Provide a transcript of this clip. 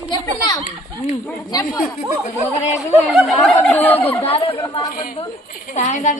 మాపొద్దు, సాయంత్రం.